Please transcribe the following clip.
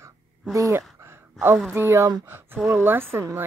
the four lesson.